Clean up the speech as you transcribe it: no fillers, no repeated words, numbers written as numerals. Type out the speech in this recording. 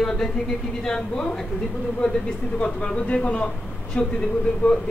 অধ্যায় থেকে কি কি জানবো? একটা দ্বিপদী উপপাদ্য বিস্তৃত করতে পারবো, যে কোনো শক্তি দ্বিপদী।